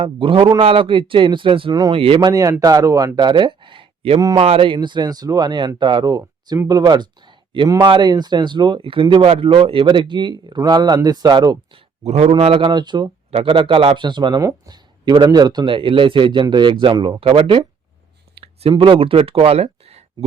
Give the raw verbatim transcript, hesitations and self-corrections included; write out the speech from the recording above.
గృహ రుణాలకు ఇచ్చే ఇన్సూరెన్స్లను ఏమని అంటారు అంటారే ఎంఆర్ఐ ఇన్సూరెన్స్లు అని అంటారు. Simple words, MRI ఇన్సూరెన్స్లు ఈ క్రింది వాటిలో ఎవరికి రుణాలను అందిస్తారు? గృహ రుణాలకు అనవచ్చు. రకరకాల ఆప్షన్స్ మనము ఇవ్వడం జరుగుతుంది ఎల్ఐసి ఏజెంట్ ఎగ్జామ్లో. కాబట్టి సింపుల్గా గుర్తుపెట్టుకోవాలి.